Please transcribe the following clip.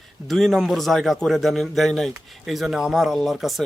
2 নম্বর জায়গা করে দেয় নাই। এই জন্য আমার আল্লাহর কাছে।